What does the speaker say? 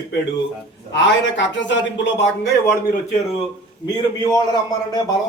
చెప్పాడు. ఆయన కక్ష సాధింపులో భాగంగా ఇవాళ మీరు వచ్చారు. మీరు మీ వాళ్ళు రమ్మానంటే బలం.